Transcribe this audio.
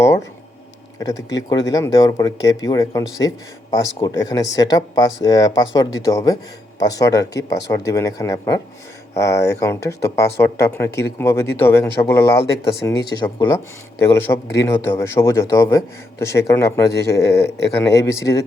পর এটাতে ক্লিক করে দিলাম। দেওয়ার পরে keep your account safe passcode, এখানে set up password দিতে হবে, পাসওয়ার্ড আর কি, পাসওয়ার্ড দিবেন এখানে আপনার অ্যাকাউন্টের। তো পাসওয়ার্ডটা আপনার কীরকমভাবে দিতে হবে, এখানে সবগুলো লাল দেখতেছেন নিচে সবগুলো, তো এগুলো সব গ্রিন হতে হবে, সবুজ হতে হবে। তো সেই কারণে আপনার যে এখানে ABCD।